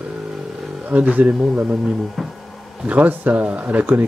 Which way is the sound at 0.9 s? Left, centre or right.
Right.